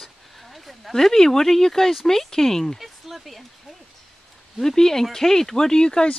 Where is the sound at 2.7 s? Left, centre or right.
Centre.